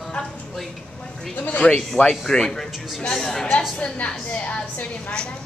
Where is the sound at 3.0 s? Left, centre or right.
Centre.